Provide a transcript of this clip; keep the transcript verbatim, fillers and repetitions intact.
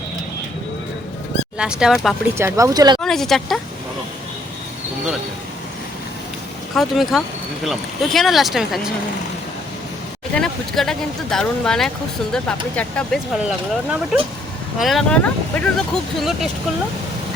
লাস্টে আবার পাপড়ি চাট। বাবু চলে কেমন হয়েছে চাটটা? ভালো, সুন্দর আছে। খাও, তুমি খাও। আমি খেলাম। তুমি খেয়ে নাও, লাস্টে আমি খাচ্ছি। এখানে ফুচকাটা কিন্তু দারুণ বানায়, খুব সুন্দর। পাপড়ি চাটটা বেশ ভালো লাগলো না বেটু? ভালো লাগলো না বেটু? তো খুব সুন্দর টেস্ট করলো।